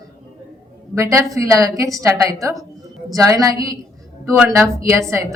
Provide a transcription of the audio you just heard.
Better feel ಆಗೋಕ್ಕೆ start ಆಯಿತು. Join ಆಗಿ 2.5 ಇಯರ್ಸ್ ಆಯಿತು.